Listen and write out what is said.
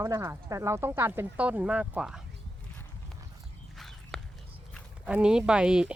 นะคะแต่เราต้องการเป็นต้นมากกว่า อันนี้ใบ